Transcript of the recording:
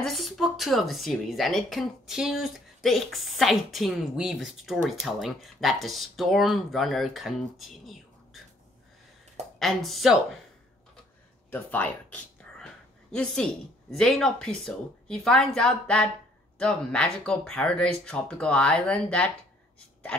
This is book 2 of the series, and it continues the exciting weave of storytelling that the Storm Runner continued. And so, the Firekeeper. You see, Zane Opiso, he finds out that the magical paradise tropical island that